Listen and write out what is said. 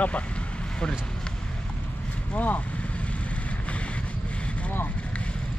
ಕೊಡ್ರಿ ಸರ್. ಹಾಂ. ಹಾಂ.